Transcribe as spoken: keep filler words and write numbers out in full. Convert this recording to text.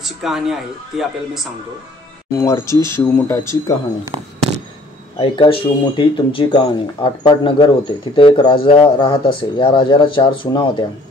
कहाणी आहे ती आपल्याला मी सांगतो. सोमवारची शिवमुठाची कहाणी. ऐका शिवमुठी तुमची कहाणी. आटपाट नगर होते. तिथे एक राजा राहत असे. या राजाला चार सुना होत्या.